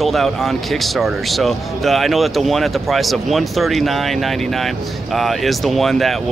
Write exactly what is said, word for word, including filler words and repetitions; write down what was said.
Sold out on Kickstarter. So the, I know that the one at the price of one thirty-nine ninety-nine uh, is the one that